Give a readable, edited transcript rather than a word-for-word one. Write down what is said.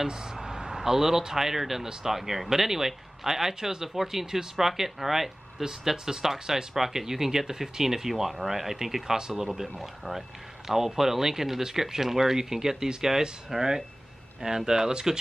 A little tighter than the stock gearing. But anyway, I chose the 14 tooth sprocket, all right? That's the stock size sprocket. You can get the 15 if you want, all right? I think it costs a little bit more, all right? I will put a link in the description where you can get these guys, all right? And let's go.